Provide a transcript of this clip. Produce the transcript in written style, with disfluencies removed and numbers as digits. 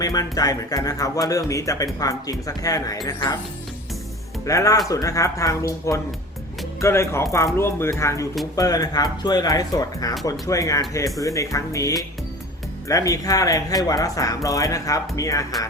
ไม่มั่นใจเหมือนกันนะครับ ว่าเรื่องนี้จะเป็นความจริงสักแค่ไหนนะครับ และล่าสุดนะครับทางลุงพล ก็เลยขอความร่วมมือทางยูทูบเบอร์นะครับ ช่วยไลฟ์สดหาคนช่วยงานเทพื้นในครั้งนี้ และมีค่าแรงให้วันละ 300 นะครับ มีอาหาร